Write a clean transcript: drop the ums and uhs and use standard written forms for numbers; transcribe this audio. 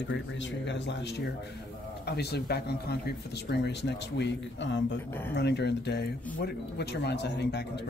Great race for you guys last year. Obviously, back on concrete for the spring race next week, but running during the day. What's your mindset heading back into